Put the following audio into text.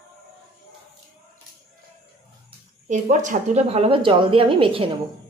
এরপর ছাতুটা ভালোভাবে জল দিয়ে আমি মেখে নেব।